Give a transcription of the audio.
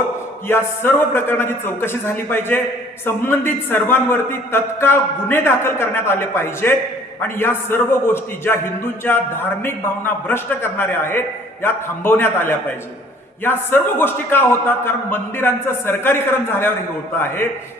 या सर्व प्रकरणाची चौकशी झाली पाहिजे, संबंधित सर्वांवरती तत्काळ गुन्हे दाखल करण्यात आले पाहिजेत आणि या सर्व गोष्टी ज्या हिंदूंच्या धार्मिक भावना भ्रष्ट करणाऱ्या आहेत या थांबवण्यात आल्या पाहिजे. या सर्व गोष्टी का होतात? कारण मंदिरांचं सरकारीकरण झाल्यावर हे होतं आहे.